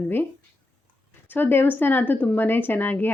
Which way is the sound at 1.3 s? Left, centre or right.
Left.